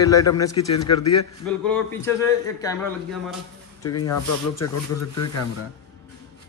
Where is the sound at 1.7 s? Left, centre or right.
Centre.